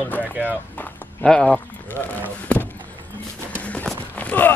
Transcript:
Back out. Uh-oh. Uh-oh.